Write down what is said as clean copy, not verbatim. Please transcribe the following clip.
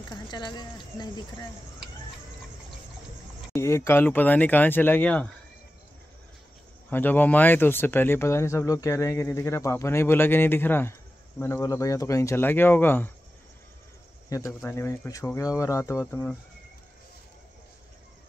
कहाँ चला गया, नहीं दिख रहा है। ये कालू पता नहीं कहाँ चला गया। हाँ, जब हम आए तो उससे पहले पता नहीं सब लोग कह रहे हैं कि नहीं दिख रहा। पापा ने ही बोला कि नहीं दिख रहा। मैंने बोला भैया तो कहीं चला गया होगा, या तो पता नहीं भाई कुछ हो गया होगा रात वात में।